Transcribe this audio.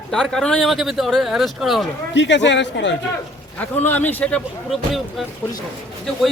তার কারণেই আমাকে অ্যারেস্ট করা হলো। কি কেসে অ্যারেস্ট করা হয়েছে? এখনো আমি সেটা পুরোপুরি পরিষ্কার যে ওই।